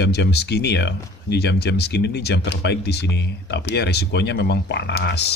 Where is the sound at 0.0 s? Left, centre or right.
Left.